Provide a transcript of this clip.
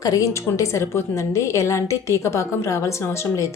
కరిగించుకుంటే సరిపోతుందండి. ఎలాంటి తీగపాకం రావాల్సిన అవసరం లేదు.